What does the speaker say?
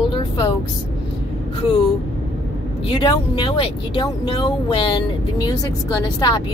Older folks who you don't know it. You don't know when the music's going to stop. You